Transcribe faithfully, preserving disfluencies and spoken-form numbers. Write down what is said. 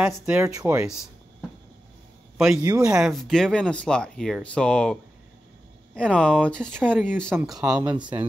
That's their choice. But you have given a slot here, so, you know, just try to use some common sense.